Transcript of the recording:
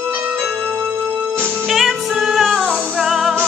It's a long road.